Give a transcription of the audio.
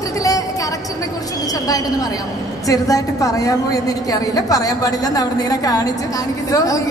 ചിത്രത്തിലെ ക്യാരക്ടറിനെ കുറിച്ചൊന്ന് ചെറുതായിട്ടൊന്ന് പറയാമോ? ചെറുതായിട്ട് പറയാമോ എന്ന് എനിക്കറിയില്ല, പറയാൻ പാടില്ല എന്ന് അവിടെ ഇങ്ങനെ കാണിച്ചു. കാണിക്കുന്നില്ല.